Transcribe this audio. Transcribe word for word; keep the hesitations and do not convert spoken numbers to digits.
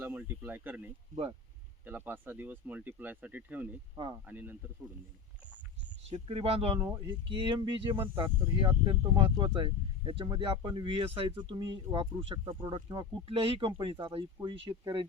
Multiply करणे, बर. त्याला पाच सहा दिवस मल्टिप्लायसाठी ठेवणे हा आणि नंतर सोडून देणे. शेतकरी बांधवांनो, हे के एम बी जे म्हणतात तर हे अत्यंत महत्त्वाचं आहे. याच्यामध्ये आपण व्ही एस आयचं तुम्ही वापरू शकता प्रोडक्ट किंवा कुठल्याही कंपनीचं. आता इफको ही शेतकऱ्यांची.